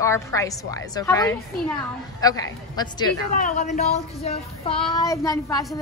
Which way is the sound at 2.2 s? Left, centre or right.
Centre.